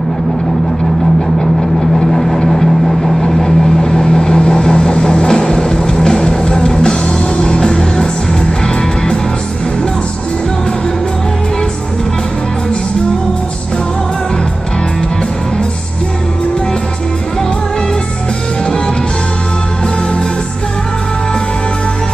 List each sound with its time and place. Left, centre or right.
2.0 s vehicle: centre; by 8.1 s left
8.6 s music: left